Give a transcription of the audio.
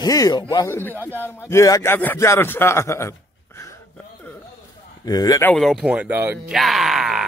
Here. Yeah, I got him. Yeah, that was on point, dog. Yeah.